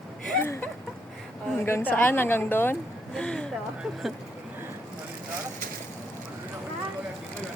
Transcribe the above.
Hanggang saan? Hanggang doon? Dito.